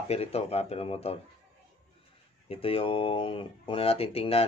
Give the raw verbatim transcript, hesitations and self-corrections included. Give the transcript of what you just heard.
Copper ito, copper ng motor. Ito yung una natin tingnan.